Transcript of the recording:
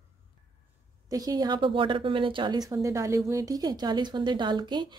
देखिए यहाँ पर बॉर्डर पे मैंने 40 फंदे डाले हुए हैं, ठीक है। 40 फंदे डाल के